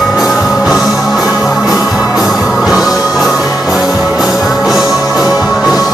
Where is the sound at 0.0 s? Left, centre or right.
Centre.